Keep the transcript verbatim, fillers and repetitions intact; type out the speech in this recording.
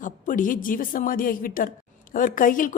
அப்படியே ஜீவசமாதியாகிவிட்டார். அவர் கையில்.